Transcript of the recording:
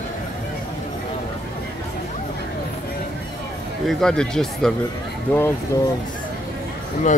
You got the gist of it. Dogs, dogs. I'm not